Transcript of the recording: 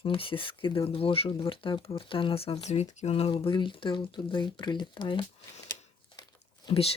Ні, всі скиди одвожу, одвертаю, повертаю назад, звідки воно вилітіло, туди і прилітає. Більше.